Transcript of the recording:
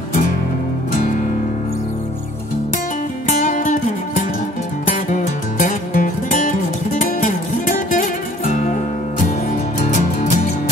(no speech)